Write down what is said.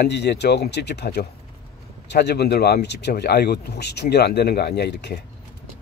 단지 이제 조금 찝찝하죠. 차주분들 마음이 찝찝하죠. 아, 이거 혹시 충전 안 되는 거 아니야 이렇게.